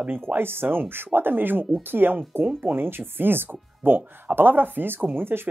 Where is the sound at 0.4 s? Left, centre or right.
Right.